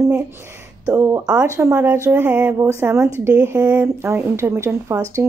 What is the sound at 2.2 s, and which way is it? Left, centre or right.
Speech, right.